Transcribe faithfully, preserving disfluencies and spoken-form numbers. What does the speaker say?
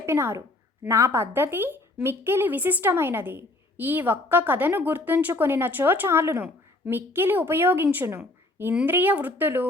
చెప్పినారు. నా పద్ధతి మిక్కిలి విశిష్టమైనది. ఈ ఒక్క కథను గుర్తుంచుకొనినచో చాలును, మిక్కిలి ఉపయోగించును. ఇంద్రియ వృత్తులు.